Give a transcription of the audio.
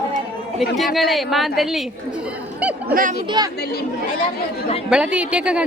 നിക്കങ്ങളെ മാന്തല്ലി ഇവിടെ തീറ്റയൊക്കെ.